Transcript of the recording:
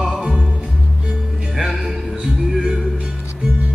The end is near.